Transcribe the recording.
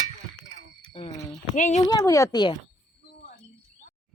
ยายอยู่เฮือนผู้เดียวติ